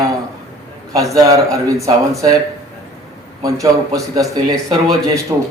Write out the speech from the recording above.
खासदार अरविंद सावंत साहेब, मंचावर उपस्थित असलेले सर्व ज्येष्ठ.